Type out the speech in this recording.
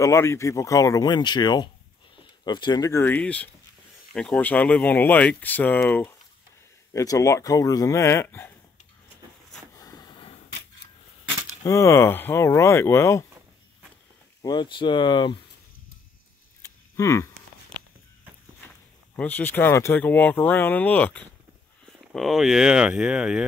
A lot of you people call it a windchill of 10 degrees. And of course, I live on a lake, so it's a lot colder than that. Oh, all right. Well, let's just kind of take a walk around and look. Oh, yeah.